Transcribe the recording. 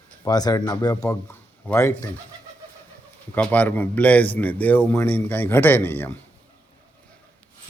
પાછળના બે પગ વ્હાઈટ, કપારમાં બ્લેઝ ને દેવમણી ને કાંઈ ઘટે નહીં એમ.